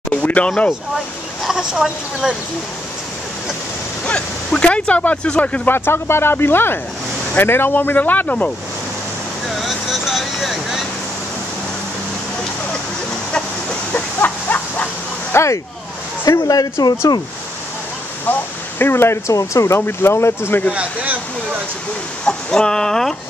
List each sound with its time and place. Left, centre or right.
0.1 s a sound: left
1.4 s speech: centre
4.0 s a sound: centre
5.7 s speech: left
9.6 s vehicle: centre
13.3 s a sound: centre
14.2 s a sound: left
15.3 s speech: left
16.3 s speech: left
18.2 s speech: left
19.3 s speech: left
19.8 s speech: left
20.7 s speech: right
22.2 s speech: centre